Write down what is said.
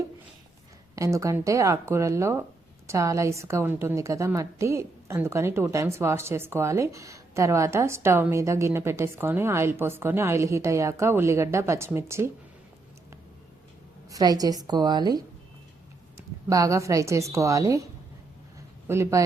ఎందుకంటే ఆకుకూరల్లో చాలా ఇసుక ఉంటుంది కదా, మట్టి, అందుకని 2 టైమ్స్ వాష్ చేసుకోవాలి. తర్వాత స్టవ్ మీద గిన్నె పెట్టేసుకొని ఆయిల్ పోసుకొని, ఆయిల్ హీట్ అయ్యాక ఉల్లిగడ్డ, పచ్చిమిర్చి ఫ్రై చేసుకోవాలి. బాగా ఫ్రై చేసుకోవాలి. ఉల్లిపాయ.